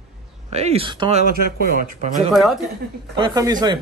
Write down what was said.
É isso, então ela já é coiote, pai. Mas você é coiote? Põe a camisa aí.